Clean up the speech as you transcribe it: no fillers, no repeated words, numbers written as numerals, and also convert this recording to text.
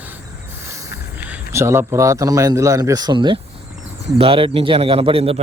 చాలా పురాతనమైనదిలా అనిపిస్తుంది. దారేటి నుంచి ఆయన కనపడింది.